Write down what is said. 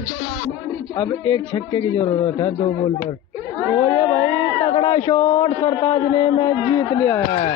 अब एक छक्के की जरूरत है 2 बॉल पर। और ये भाई तगड़ा शॉट सरताज ने मैच जीत लिया है।